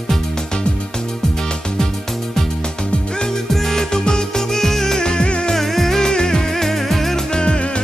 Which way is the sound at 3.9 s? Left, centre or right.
Left.